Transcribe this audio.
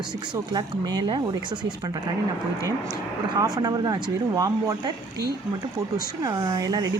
6 ஓ clock மேலே ஒரு exercise பண்ணுறக்காண்டி நான் போயிட்டேன். ஒரு half an hour தான் ஆச்சு. வெறும் warm water, tea மட்டும் போட்டு வச்சுட்டு நான் எல்லாம் ரெடி.